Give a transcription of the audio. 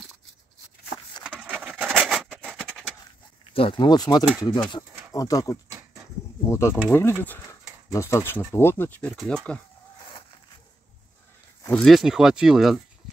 Так, ну вот смотрите, ребята, вот так вот он выглядит. Достаточно плотно теперь, крепко. Вот здесь не хватило, я